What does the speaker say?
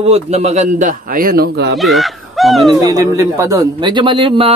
Wood na maganda. Ayan oh, grabe oh. Oh, may naglilimlim pa doon. Medyo.